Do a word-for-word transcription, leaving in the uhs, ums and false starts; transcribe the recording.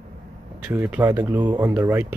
to apply the glue on the right